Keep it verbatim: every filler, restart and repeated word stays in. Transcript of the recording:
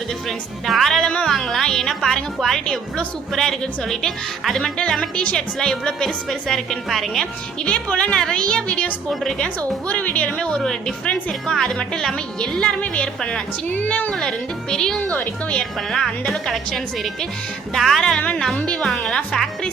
Friends, தாராளமாக வாங்கலாம். ஏன்னா பாருங்கள், குவாலிட்டி எவ்வளோ சூப்பராக இருக்குன்னு சொல்லிட்டு. அது மட்டும் இல்லாமல் டிஷர்ட்ஸ்லாம் எவ்வளோ பெருசு பெருசாக இருக்குன்னு பாருங்கள். இதே போல் நிறைய வீடியோஸ் போட்டிருக்கேன். ஸோ ஒவ்வொரு வீடியோலுமே ஒரு ஒரு டிஃப்ரென்ஸ் இருக்கும். அது மட்டும் இல்லாமல் எல்லாருமே வேர் பண்ணலாம். சின்னவங்கலேருந்து பெரியவங்க வரைக்கும் வேர் பண்ணலாம். அந்தளவு கலெக்ஷன்ஸ் இருக்குது. தாராளமாக நம்பி வாங்கலாம். ஃபேக்ட்ரி.